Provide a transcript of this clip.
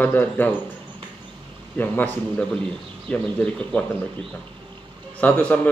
Pada Daud yang masih muda belia, yang menjadi kekuatan bagi kita. 1 Samuel.